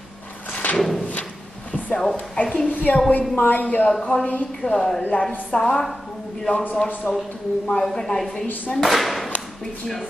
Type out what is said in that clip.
So I came here with my colleague Larisa, who belongs also to my organization, which is